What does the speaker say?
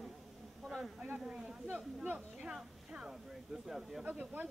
Hold on, I got No, no, count, count. Okay, 1.